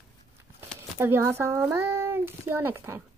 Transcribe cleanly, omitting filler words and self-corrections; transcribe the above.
Love you all so much. See you all next time.